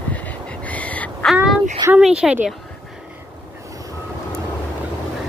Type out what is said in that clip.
How many should I do?